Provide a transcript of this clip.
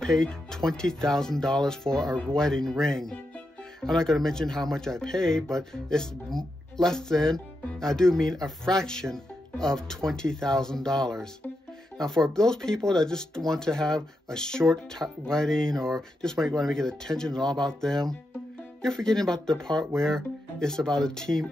Pay $20,000 for a wedding ring. I'm not going to mention how much I paid, but it's less than, I do mean a fraction of $20,000. Now, for those people that just want to have a short wedding or just want to make it attention and all about them, you're forgetting about the part where it's about a team.